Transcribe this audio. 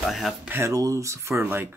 I have pedals for like